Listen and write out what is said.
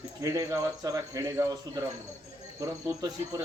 खेडेगावात चला, खेडेगावात सुधरा म्हणून, परंतु तशी.